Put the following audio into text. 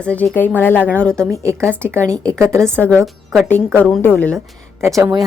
असं जे काही मला लागणार होतं मी एकाच ठिकाणी एकत्र सगळं कटिंग करून ठेवलेलं, त्याच्यामुळे.